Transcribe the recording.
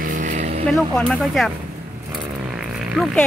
เป็นลูกอ่อนมันก็จะ ลูกแก่